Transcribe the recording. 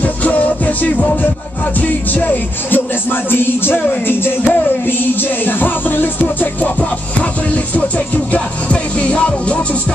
The club and she rolling like my DJ. Yo, that's my DJ, my DJ, hey, BJ. Now how many licks do it take for a pop? How many licks do it take you got? Baby, I don't want you stop.